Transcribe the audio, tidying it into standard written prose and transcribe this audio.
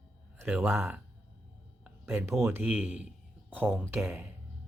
หรือว่า เป็นผู้ที่คงแก่